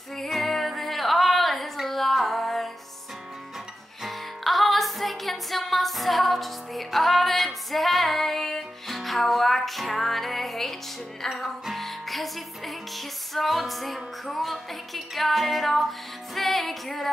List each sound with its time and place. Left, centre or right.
0.1 s music: centre
4.0 s music: centre